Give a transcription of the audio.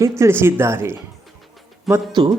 ತಿಳಿಸಿದ್ದಾರೆ. ಮತ್ತು.